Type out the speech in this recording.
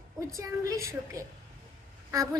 উচ্চারণগুলি শুকে। আবুল।